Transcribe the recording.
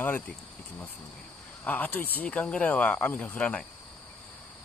れていきますので、あと1時間ぐらいは雨が降らない。